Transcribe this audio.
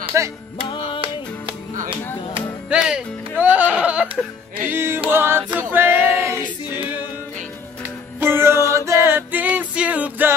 Hey! Hey! Oh! We want to praise you for all the things you've done.